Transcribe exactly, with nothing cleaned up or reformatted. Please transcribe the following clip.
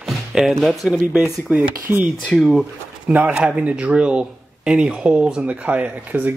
And that's gonna be basically a key to not having to drill any holes in the kayak, because